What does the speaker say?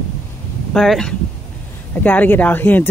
But I got to get out here and